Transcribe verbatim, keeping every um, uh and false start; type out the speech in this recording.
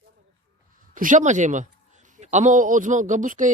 Turşu yapmayacak mı? Ama o, o zaman kabuskayı.